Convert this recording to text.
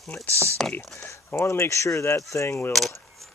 Let's see. I want to make sure that thing will.